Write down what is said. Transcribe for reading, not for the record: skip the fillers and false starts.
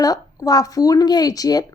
वाफवून घ्यायची आहेत.